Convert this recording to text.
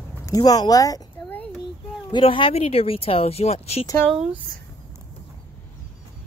You want what? We don't have any Doritos. You want Cheetos?